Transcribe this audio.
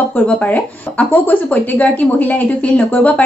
কৰিব পাৰে। আকৌ কৈছো, প্ৰত্যেকগৰাকী মহিলাই এইটো ফিল নকৰিব পাৰে।